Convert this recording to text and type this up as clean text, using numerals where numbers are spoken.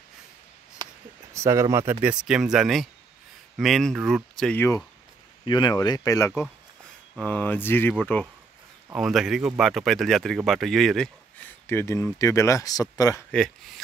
Sagarmatha base camp जाने main root चाहिँ यो नै हो अरे। पहिलाको जिरीबाट आउँदाखेरिको बाटो, पैदल यात्रीको बाटो यही अरे। त्यो दिन त्यो बेला 17।